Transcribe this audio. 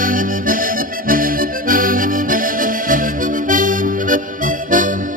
(no speech)